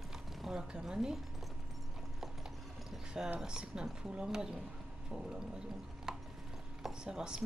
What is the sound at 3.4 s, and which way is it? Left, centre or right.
Speech, centre.